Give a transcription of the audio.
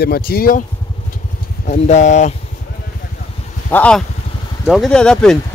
The material and don't get the other pin.